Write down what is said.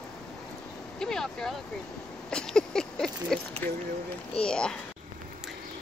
Get me off here, I look crazy. Yeah.